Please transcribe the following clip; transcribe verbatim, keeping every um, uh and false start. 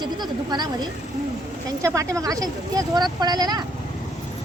तिथं दुकानामध्ये त्यांच्या पाठीमागे असे इतके जोरात पळाले ना.